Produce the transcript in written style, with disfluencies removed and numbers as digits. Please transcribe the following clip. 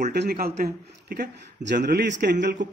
Voltage निकालते हैं, ठीक है। जनरली इसके एंगल को